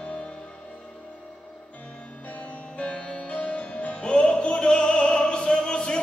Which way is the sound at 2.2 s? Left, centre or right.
Left.